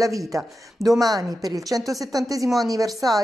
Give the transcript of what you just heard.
Vita. Domani, per il 170° anniversario.